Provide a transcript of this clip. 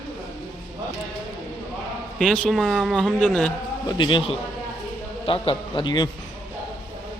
ભેંસોમાં આમાં સમજો ને બધી ભેંસો તાકાત વાળી એમ.